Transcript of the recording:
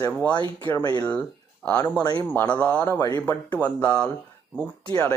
செவ்வாய்க்கிழமையில் அனுமனை மனதார வழிபட்டு வந்தால் முக்தி.